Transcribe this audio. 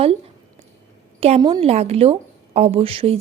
কেমন লাগলো অবশ্যই।